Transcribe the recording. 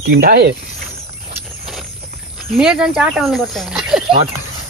तिनवटा है। मेरो झन् 4 आउनुपर्छ।